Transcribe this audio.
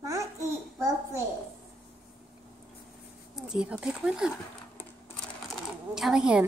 I eat breakfast. See if I'll pick one up. Callahan,